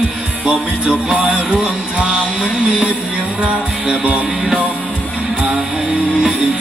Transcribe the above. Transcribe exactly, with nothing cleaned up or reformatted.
บ่มีเจ้าคอยร่วมทางเหมือนมีเพียงรักแต่บ่มีลมหาย